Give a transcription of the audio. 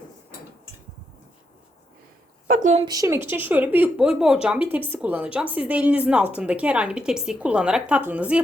Baklavamı pişirmek için şöyle büyük boy borcam bir tepsi kullanacağım. Siz de elinizin altındaki herhangi bir tepsiyi kullanarak tatlınızı